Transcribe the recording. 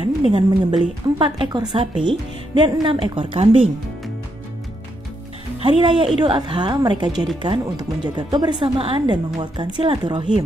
Dengan menyembelih 4 ekor sapi dan 6 ekor kambing. Hari Raya Idul Adha mereka jadikan untuk menjaga kebersamaan dan menguatkan silaturahim.